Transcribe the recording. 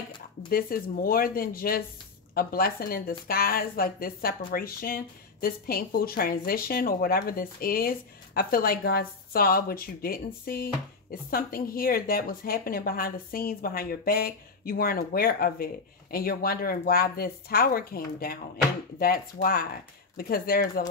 This is more than just a blessing in disguise, like this separation, this painful transition or whatever this is. I feel like God saw what you didn't see. It's something here that was happening behind the scenes, behind your back. You weren't aware of it. And you're wondering why this tower came down. And that's why. Because there's a